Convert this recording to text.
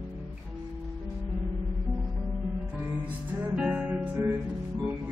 Tristemente.